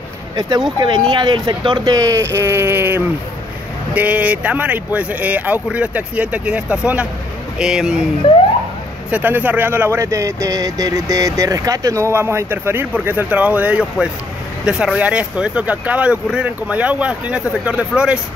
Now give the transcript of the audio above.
Este bus que venía del sector de Támara y pues ha ocurrido este accidente aquí en esta zona. Se están desarrollando labores de rescate, no vamos a interferir porque es el trabajo de ellos pues desarrollar esto. Esto que acaba de ocurrir en Comayagua, aquí en este sector de Flores.